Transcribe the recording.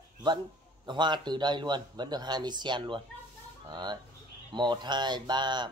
Vẫn hoa từ đây luôn, vẫn được 20 cm luôn. Đấy. 1 2 3.